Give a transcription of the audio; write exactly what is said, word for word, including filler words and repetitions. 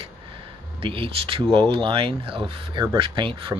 The H two O line of airbrush paint from